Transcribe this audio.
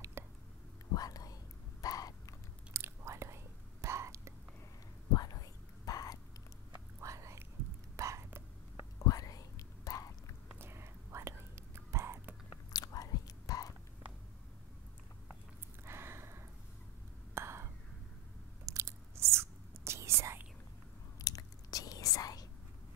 悪い bad 悪い bad 悪い bad 悪い bad 悪い bad 悪い bad 悪い bad. 小さい小さい。